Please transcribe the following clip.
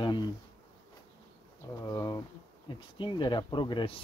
Extinderea progresivă.